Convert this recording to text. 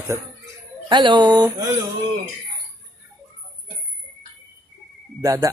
Hello. Hello. Dada.